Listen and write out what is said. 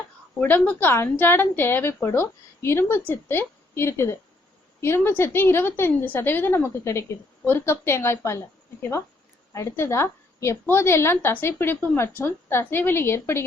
உடம்புக்கு அன்றாடம் தேவைப்படும் இரும்பு சத்து இருக்குது. இரும்பு சத்து 25% நமக்கு கிடைக்குது ஒரு கப் தேங்காய் பால்ல. ஓகேவா? அடுத்ததா எப்போதெல்லாம் தசைப்பிடிப்பு மற்றும் தசைவலி ஏற்படுகிறது.